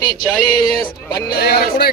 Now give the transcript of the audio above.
40, 50.